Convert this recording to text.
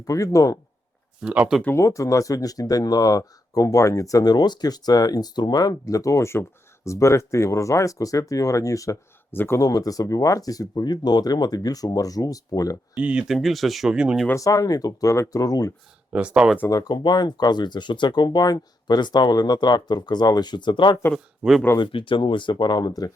Відповідно, автопілот на сьогоднішній день на комбайні — це не розкіш, це інструмент для того, щоб зберегти врожай, скосити його раніше, зекономити собі вартість, відповідно, отримати більшу маржу з поля. І тим більше, що він універсальний, тобто електроруль ставиться на комбайн, вказується, що це комбайн, переставили на трактор, вказали, що це трактор, вибрали, підтягнулися параметри.